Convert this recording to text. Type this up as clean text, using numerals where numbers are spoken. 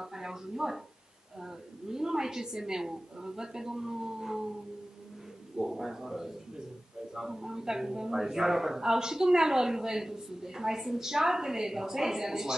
Care au juniori. Nu e numai CSM-ul. Îl văd pe domnul... Am uitat cum au și dumnealor Juventusul, deci mai sunt și altele. Deci.